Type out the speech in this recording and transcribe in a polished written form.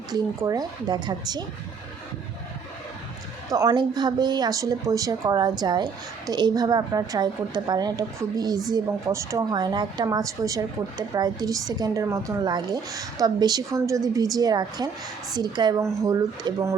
Clean করে দেখাচ্ছি। তো অনেকভাবেই আসলে পরিষ্কার করা যায়, তো এইভাবে আপনারা ট্রাই করতে পারেন। এটা খুবই ইজি এবং কষ্ট হয় না। একটা মাছ পরিষ্কার করতে প্রায় 30 সেকেন্ডের মতন লাগে। তবে বেশিক্ষণ যদি ভিজিয়ে রাখেন, সিরকা এবং হলুদ এবং